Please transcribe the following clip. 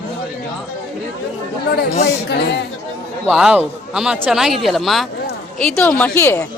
Wow ಅಮ್ಮ, ಚೆನ್ನಾಗಿದೆಯಲ್ಲಮ್ಮ ಇದು ಮಹಿ.